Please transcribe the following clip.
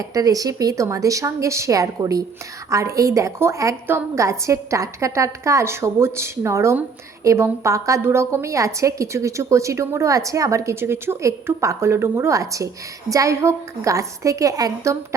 একটা রেসিপি তোমাদের সঙ্গে শেয়ার করি। আর এই দেখো, একদম গাছের টাটকা টাটকা আর সবুজ নরম এবং পাকা দুরকমই আছে। কিছু কিছু কচি ডুমুরও আছে, আবার কিছু কিছু একটু পাকলো ডুমুরও আছে। যাই হোক, গাছ থেকে একদম।